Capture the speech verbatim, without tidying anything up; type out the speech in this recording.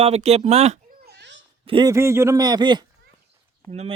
ไปเก็บมา พี่พี่อยู่น้ำแม่พี่ อยู่น้ำแม่.